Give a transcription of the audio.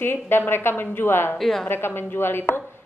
Dan mereka menjual. Iya. Mereka menjual itu.